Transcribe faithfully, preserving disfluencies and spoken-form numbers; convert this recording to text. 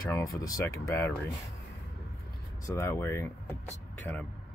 Terminal for the second battery. So that way it's kind of